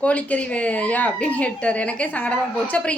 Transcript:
கோழிக்கறி யா அப்படின்னு கேட்டார். எனக்கே சங்கடமாக போச்சு. அப்புறம்.